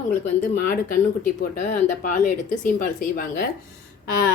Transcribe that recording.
உங்களுக்கு வந்து மாடு கன்றுக்குட்டி போட்ட அந்த பால் எடுத்து சீம்பால் செய்வாங்க.